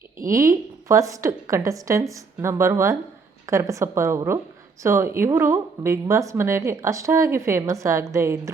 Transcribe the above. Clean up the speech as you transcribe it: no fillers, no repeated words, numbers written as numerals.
ಈ first contestants number 1 ಕರಿಬಸಪ್ಪರವರು. So ಇವರು big boss ಮನೆಯಲ್ಲಿ ಅಷ್ಟಾಗಿ ಫೇಮಸ್ ಆಗದೇ ಇದ್ದರು.